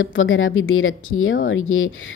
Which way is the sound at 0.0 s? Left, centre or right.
Left.